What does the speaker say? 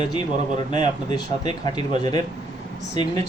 বরাবরের ন্যায় আপনাদের সাথে খাটির বাজারের সিগনেচার।